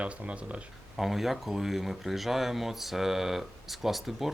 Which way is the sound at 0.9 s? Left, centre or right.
Centre.